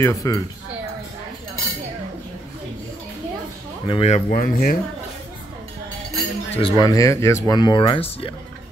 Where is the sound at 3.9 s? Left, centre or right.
Left.